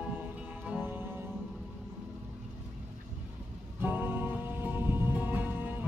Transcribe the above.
(no speech)